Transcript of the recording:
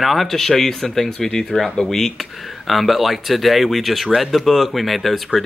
And I'll have to show you some things we do throughout the week. But like today, we just read the book. We made those